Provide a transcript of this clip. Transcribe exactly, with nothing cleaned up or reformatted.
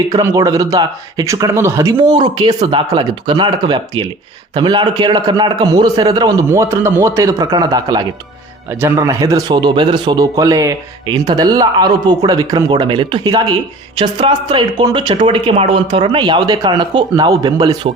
ವಿಕ್ರಮ್ ಗೌಡ ವಿರುದ್ಧ ಹೆಚ್ಚು ಕಡಿಮೆ ಒಂದು ಹದಿಮೂರು ಕೇಸ್ ದಾಖಲಾಗಿತ್ತು ಕರ್ನಾಟಕ ವ್ಯಾಪ್ತಿಯಲ್ಲಿ. ತಮಿಳುನಾಡು, ಕೇರಳ, ಕರ್ನಾಟಕ ಮೂರು ಸೇರಿದ್ರೆ ಒಂದು ಮೂವತ್ತರಿಂದ ಮೂವತ್ತೈದು ಪ್ರಕರಣ ದಾಖಲಾಗಿತ್ತು. ಜನರನ್ನ ಹೆದರಿಸೋದು, ಬೆದರಿಸೋದು, ಕೊಲೆ ಇಂಥದೆಲ್ಲ ಆರೋಪವೂ ಕೂಡ ವಿಕ್ರಮ್ ಗೌಡ ಮೇಲಿತ್ತು. ಹೀಗಾಗಿ ಶಸ್ತ್ರಾಸ್ತ್ರ ಇಟ್ಕೊಂಡು ಚಟುವಟಿಕೆ ಮಾಡುವಂಥವ್ರನ್ನ ಯಾವುದೇ ಕಾರಣಕ್ಕೂ ನಾವು ಬೆಂಬಲಿಸುವ.